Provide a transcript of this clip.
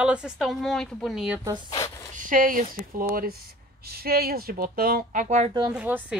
Elas estão muito bonitas, cheias de flores, cheias de botão, aguardando você.